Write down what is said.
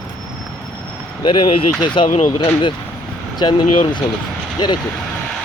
Veremeyecek hesabın olur hem de kendini yormuş olur. Gerek yok.